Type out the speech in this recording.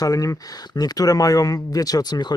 Ale niektóre mają, wiecie, o co mi chodzi.